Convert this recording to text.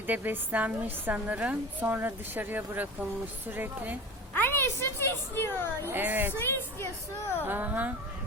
De beslenmiş sanırım. Sonra dışarıya bırakılmış sürekli. Anne, süt istiyor. Evet. Su istiyor, su. Aha.